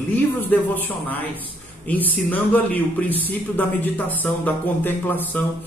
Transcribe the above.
Livros devocionais, ensinando ali o princípio da meditação, da contemplação.